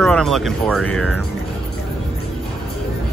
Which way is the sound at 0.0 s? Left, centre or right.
Centre.